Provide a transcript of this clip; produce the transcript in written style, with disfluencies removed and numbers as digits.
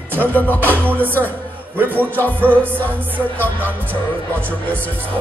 Tell them not unruly say, we put your first and second and third, watch your blessings come.